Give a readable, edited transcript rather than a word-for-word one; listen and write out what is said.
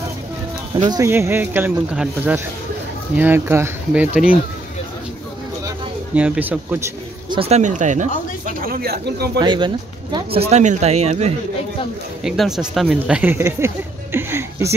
दोस्तों ये है कालिम्पोंग का हाट बाजार, यहाँ का बेहतरीन, यहाँ पे सब कुछ सस्ता मिलता है ना? हाँ ना, सस्ता मिलता है यहाँ पे, एकदम सस्ता मिलता है। इसी।